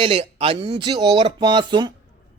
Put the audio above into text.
5 ഓവർപാസും.